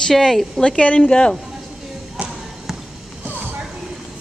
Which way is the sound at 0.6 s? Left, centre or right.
Left.